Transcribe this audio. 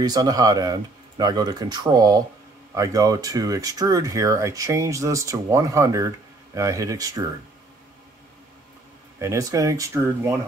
On the Hotend. Now I go to control, I go to extrude here, I change this to 100 and I hit extrude. And it's going to extrude 100.